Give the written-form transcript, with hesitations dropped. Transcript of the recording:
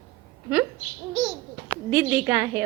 હમ? દીદી કાં હે?